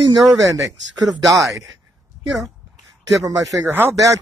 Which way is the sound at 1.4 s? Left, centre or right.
Centre.